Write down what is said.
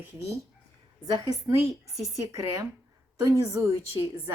Вій, захисний CC крем, тонізуючий.